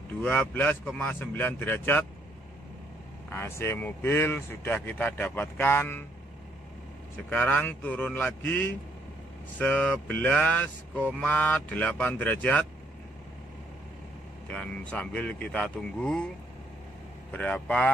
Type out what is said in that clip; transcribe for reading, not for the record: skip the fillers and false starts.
12,9 derajat. AC mobil sudah kita dapatkan. Sekarang turun lagi 11,8 derajat. Dan sambil kita tunggu berapa.